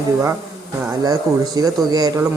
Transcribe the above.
രൂപ, അല്ലാതെ കുടിശ്ശിക തുകയായിട്ടുള്ള.